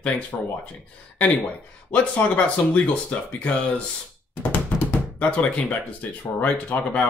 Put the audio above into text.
Thanks for watching. Anyway, let's talk about some legal stuff because that's what I came back to the States for, right? To talk about